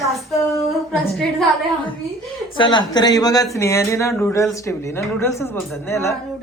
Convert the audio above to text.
जास्त फ्रस्ट्रेट झाले आम्ही. चला तर हे बघा, स्नेहाने ना नूडल्स ठेवली ना, नूडल्सच बोलतात ना याला?